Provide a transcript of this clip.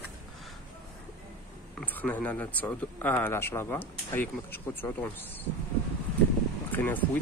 نفخنا هنا على 9، على 10 بار، هي كما كتشوفوا 9.5، لقينا fuite.